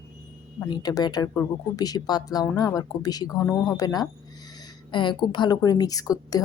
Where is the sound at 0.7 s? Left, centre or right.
Centre.